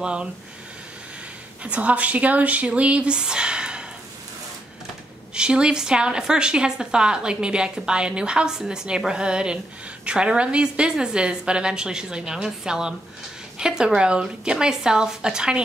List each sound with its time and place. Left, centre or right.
0.0 s speech: centre
1.6 s speech: right
5.3 s a woman's voice: centre